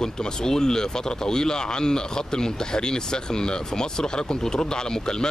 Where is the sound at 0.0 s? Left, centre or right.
Left.